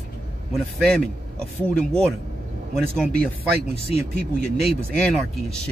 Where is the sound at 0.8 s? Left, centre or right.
Centre.